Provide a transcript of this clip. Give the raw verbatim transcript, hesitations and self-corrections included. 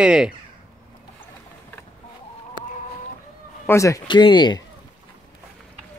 Kiinni. Oi se kiinni.